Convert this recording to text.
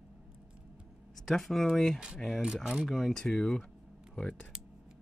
It's definitely, and I'm going to put